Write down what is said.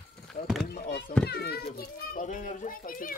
بعد این آسمون چه اینجا بود؟ بعد این.